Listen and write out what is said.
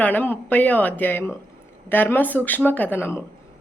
30వ అధ్యాయము. ధర్మ సూక్ష్మ కథనము.